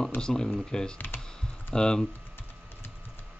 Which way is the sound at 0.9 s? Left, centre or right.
Left.